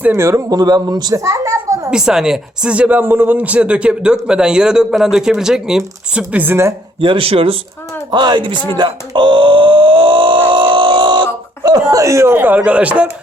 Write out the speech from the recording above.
İstemiyorum. Bunu ben bunun içine... Sana bunu. Bir saniye. Sizce ben bunu bunun içine dökmeden, yere dökmeden dökebilecek miyim? Sürprizine yarışıyoruz. Haydi bismillah. Hop! Yok. Yok arkadaşlar.